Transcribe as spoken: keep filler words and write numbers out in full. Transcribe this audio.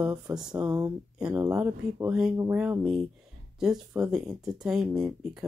For some, and a lot of people hang around me just for the entertainment because.